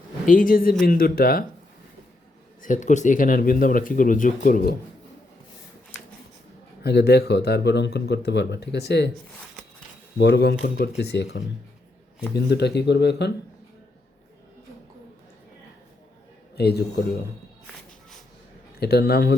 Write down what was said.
এই যে যে বিন্দুটা ছেদ করছি, এখানে আর বিন্দু আমরা কি করব? যোগ করব। আগে দেখো, তারপর অঙ্কন করতে পারবা, ঠিক আছে? বর্গ অঙ্কন করতেছি এখন। এই বিন্দুটা কি করবো এখন? এই যোগ করলাম। এটার নাম হলো।